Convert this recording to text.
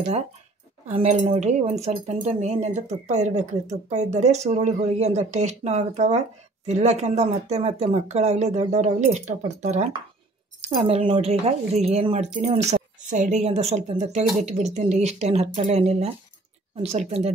ಆಮೇಲೆ ನೋಡಿರಿ, ಒಂದು ಸ್ವಲ್ಪ ಅಂದ್ರೆ ಮೇನ್ ಅಂದ್ರೆ ತುಪ್ಪ ಇರ್ಬೇಕು ರೀ. ತುಪ್ಪ ಇದ್ದರೆ ಸುರುಳಿ ಹೋಳ್ಗೆ ಅಂದ್ರೆ ಟೇಸ್ಟ್ನೂ ಆಗ್ತಾವೆ, ತಿನ್ಲಕ್ಕೆಂದ ಮತ್ತೆ ಮತ್ತೆ ಮಕ್ಕಳಾಗಲಿ ದೊಡ್ಡವರಾಗಲಿ ಇಷ್ಟಪಡ್ತಾರೆ. ಆಮೇಲೆ ನೋಡಿರಿ, ಈಗ ಇದು ಏನು ಮಾಡ್ತೀನಿ, ಒಂದು ಸೈಡಿಗೆ ಅಂದ್ರೆ ಸ್ವಲ್ಪ ಅಂದ್ರೆ ತೆಗೆದಿಟ್ಟು ಬಿಡ್ತೀನಿ ರೀ. ಇಷ್ಟೇನು ಹತ್ತಲ್ಲ ಏನಿಲ್ಲ, ಒಂದು ಸ್ವಲ್ಪ ಅಂದ್ರೆ.